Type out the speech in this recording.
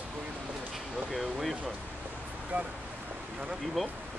Going on there. Okay, where you from? Ghana. Ghana? Igbo?